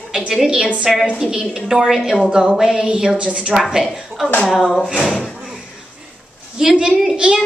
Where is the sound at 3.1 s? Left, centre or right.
Right.